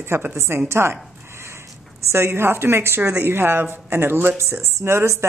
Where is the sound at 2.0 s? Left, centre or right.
Right.